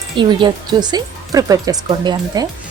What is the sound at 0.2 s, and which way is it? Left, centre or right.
Speech, centre.